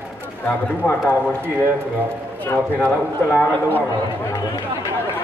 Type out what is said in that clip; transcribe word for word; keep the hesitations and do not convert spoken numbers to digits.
ဒါဘယ်သူမှတာဝန်ရှိလဲဆိုတော့ကျွန်တော်ထင်တာတော့ဥကလာပဲလုံးဝပါပဲထင်တာပဲ။